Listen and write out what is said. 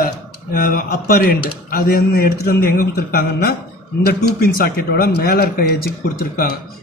Appar end அது என்ன எடுத்துகிட்டு வந்து எங்கே கொடுத்துருக்காங்கன்னா இந்த 2 பின் சாக்கெட்டோட மேலே இருக்க எஜ்ஜுக்கு கொடுத்துருக்காங்க.